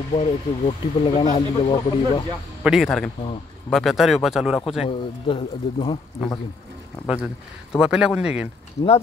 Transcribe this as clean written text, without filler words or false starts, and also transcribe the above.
बार एक रोटी पर लगाना हाली दवा पड़ी बा। पड़ी है थारे? हाँ। बा प्याता रहो, बा चालू रखो चाहे। हाँ, 10 दिन। बस तो बा पहले कौन देगी? ना।